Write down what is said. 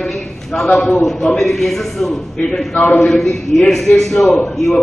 దాదాపు 9 cases patent కావడం జరిగింది. 7 స్టేట్స్ లో ఈ.